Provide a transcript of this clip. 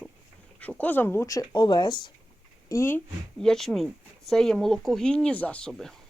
Що козам лучше овес і ячмінь. Це є молокогінні засоби.